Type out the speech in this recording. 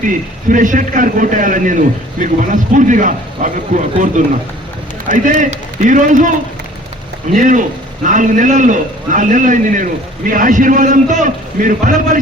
సురేష్ షెట్కార్ కోటేయాలని నేను మీకు మనస్ఫూర్తిగా కోరుతున్నా. అయితే ఈరోజు నేను 4 నెలలు అయింది. నేను మీ ఆశీర్వాదంతో మీరు బలపరి.